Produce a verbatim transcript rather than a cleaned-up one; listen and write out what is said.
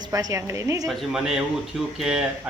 પાછી આંગળી નહીં જાય. પછી મને એવું થયું કે.